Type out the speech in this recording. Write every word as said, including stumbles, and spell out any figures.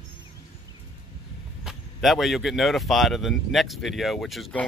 That way you'll get notified of the next video, which is going